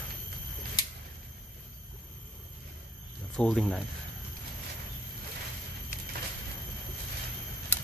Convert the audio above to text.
The folding knife.